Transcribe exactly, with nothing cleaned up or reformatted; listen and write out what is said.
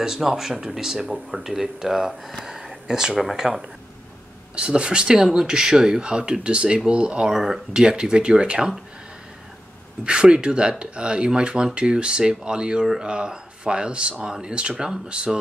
There's no option to disable or delete uh, Instagram account. So the first thing I'm going to show you how to disable or deactivate your account. Before you do that, uh, you might want to save all your uh, files on Instagram. So